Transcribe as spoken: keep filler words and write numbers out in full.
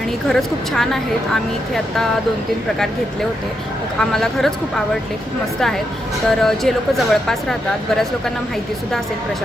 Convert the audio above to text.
आणि खरंच खूप छान आहेत. आम्ही इथे आत्ता दोन तीन प्रकार घेतले होते, आम्हाला खरंच खूप आवडले, खूप मस्त आहेत. तर जे लोक जवळपास राहतात, बऱ्याच लोकांना माहितीसुद्धा असेल प्रशांत.